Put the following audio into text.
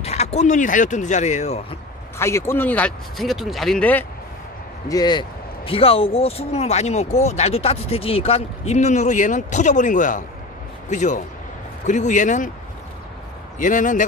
다 꽃눈이 달렸던 자리예요. 다 이게 꽃눈이 생겼던 자리인데 이제 비가 오고 수분을 많이 먹고 날도 따뜻해지니까 잎눈으로 얘는 터져버린 거야. 그죠? 그리고 얘네는 내가.